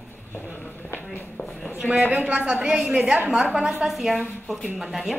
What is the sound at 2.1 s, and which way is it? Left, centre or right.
A woman's voice, right.